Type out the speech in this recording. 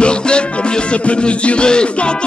Bordel, combien ça peut mesurer?